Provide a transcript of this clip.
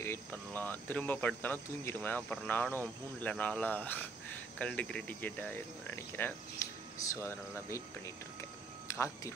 Wait பண்ணலாம். திரும்ப படுத்தேன்னா தூங்கிடுவேன். அப்புறம் நானும் 3ல் 4 கழண்டுக்கிற டிக்கெட் ஆயிரும் நினைக்கிறேன். ஸோ அதனால தான் வெயிட் பண்ணிகிட்ருக்கேன். காத்திரு.